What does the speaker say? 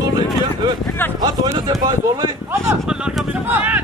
Zorlayın ya. Evet. Hadi oyna Sefa, zorlayın.